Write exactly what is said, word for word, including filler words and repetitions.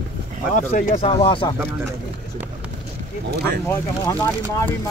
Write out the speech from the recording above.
आपसे यह आशा। हम हमारी माँ भी।